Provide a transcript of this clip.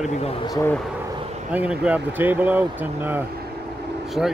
To be gone. So I'm going to grab the table out and start.